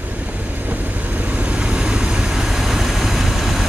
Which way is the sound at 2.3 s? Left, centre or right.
Centre.